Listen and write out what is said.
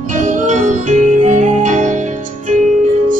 Oh yeah.